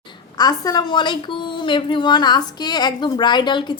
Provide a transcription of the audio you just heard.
আসসালামু আলাইকুম এভরিওয়ান, আজকে একদম ব্রাইডাল কিছু।